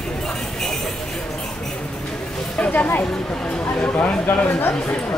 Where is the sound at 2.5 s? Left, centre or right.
Left.